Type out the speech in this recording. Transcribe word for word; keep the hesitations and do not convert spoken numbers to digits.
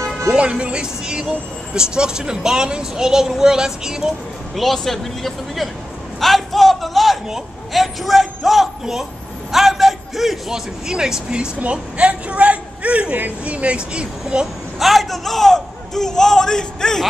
War in the Middle East is evil. Destruction and bombings all over the world, that's evil. The Lord said, read it again from the beginning. I form the light. Come on. And create darkness. Come on. I make peace. The Lord said he makes peace. Come on. And create evil. And he makes evil. Come on. I, the Lord, do all these things.